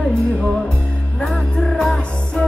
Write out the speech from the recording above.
Его на трассе.